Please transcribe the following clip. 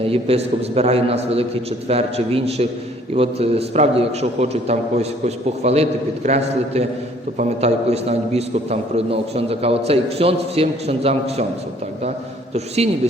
Єпископ збирає нас в Великий Четвер чи в інших. І от справді, якщо хочуть там когось похвалити, підкреслити, то пам'ятаю, колись навіть біскуп там про одного ксьондза казав: оцей ксьондз всім ксьондзам ксьондз. Так, да? Тож всі ніби.